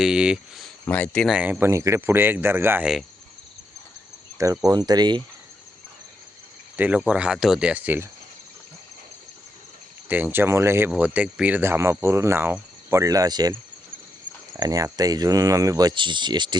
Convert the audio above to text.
माहिती नाही, पण इकडे पुढे एक दर्गा आहे. तर कोणतरी ते लोक राहत होते असतील, त्यांच्यामुळे हे बहुतेक पीर धामापूर नाव पडलं असेल. आणि आता इथून आम्ही बस ST.